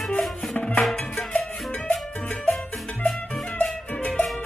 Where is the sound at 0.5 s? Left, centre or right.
Centre.